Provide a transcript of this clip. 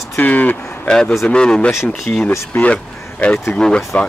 There's the main ignition key and the spare to go with that.